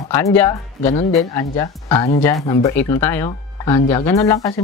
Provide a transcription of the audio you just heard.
Anja, ganun din, Anja. Anja, number 8 na tayo. Anja, ganun lang kasi.